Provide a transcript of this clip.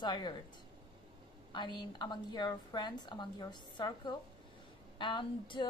Desired. I mean, among your friends, among your circle, and